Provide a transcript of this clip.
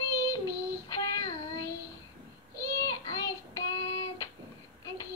See me cry. Here I stand and.